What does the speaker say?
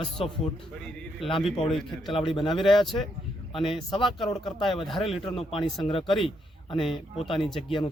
200 ફૂટ લાંબી પહોળી ખેત તલાવડી બનાવી રહ્યા છે અને 1.25 કરોડ કરતાંય વધારે લીટરનું પાણી સંગ્રહ કરી અને પોતાની જગ્યાનું.